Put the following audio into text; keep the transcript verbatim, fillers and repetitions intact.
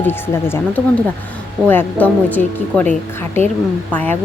Risk লাগে জানো তো বন্ধুরা। ও একদম ওই যে কী করে খাটের পায়াগুলো।